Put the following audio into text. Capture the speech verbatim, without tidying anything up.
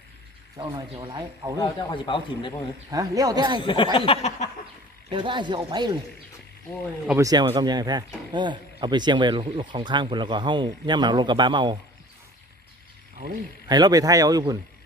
จะเอาหน่อยจะเอาหลายเอาเลย เจ้าขอสิเป๋าถิ่มได้ป่ะ ฮะเลี้ยวแต่ไอ้สิเอาไปเลี้ยวแต่ไอ้สิเอาไปเลย โอ้ย เอาไปเสี่ยงไว้ก็ยังไงแพ้ เออ เอาไปเสี่ยงไว้ของข้างพุ่นแล้วก็เฮาย่ำหนาวลงกระบะมาเอา เอาเลย ให้เราไปไทยเอาอยู่พุ่น